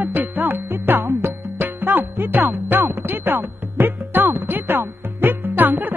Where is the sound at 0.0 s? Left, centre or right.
Right.